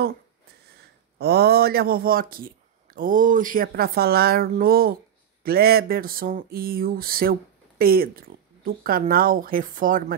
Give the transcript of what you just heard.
Olha a vovó aqui. Hoje é para falar no Kleberson e o seu Pedro, do canal Reforma.